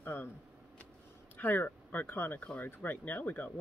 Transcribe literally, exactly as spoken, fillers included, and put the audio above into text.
um, higher arcana cards. Right now we got